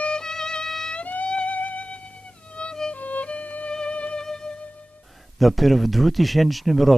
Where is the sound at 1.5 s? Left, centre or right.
Left.